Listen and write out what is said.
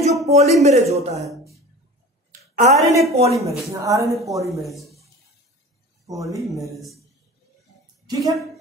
जो पॉलीमरेज होता है, RNA polymerase, RNA polymerase, ठीक है।